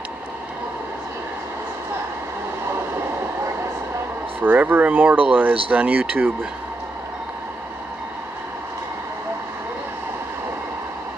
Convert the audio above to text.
Forever immortalized on YouTube.